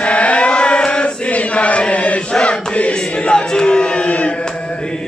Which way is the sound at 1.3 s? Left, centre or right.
Left.